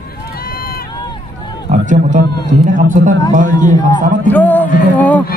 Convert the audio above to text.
Артем отон киһини хамсатар, баҕа хамсаабат.